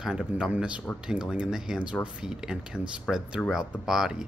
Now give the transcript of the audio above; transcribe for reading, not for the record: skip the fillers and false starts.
Kind of numbness or tingling in the hands or feet and can spread throughout the body.